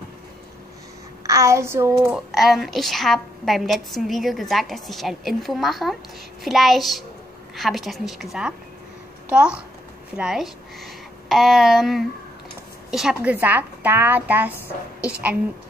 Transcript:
Also, ich habe beim letzten Video gesagt, dass ich ein Info mache. Vielleicht habe ich das nicht gesagt. Doch, vielleicht. Ich habe gesagt, dass ich ein